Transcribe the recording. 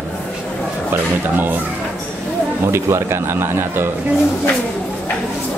Kepada pemerintah mau dikeluarkan anaknya atau.